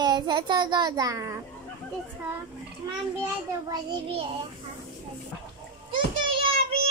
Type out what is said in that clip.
سه تا دادم. من بیا دوباره بیا. دو.